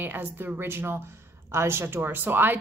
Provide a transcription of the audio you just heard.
as the original J'adore. So I